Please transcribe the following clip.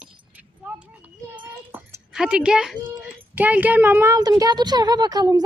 Hadi gel. Gel gel, mama aldım. Gel bu tarafa bakalım.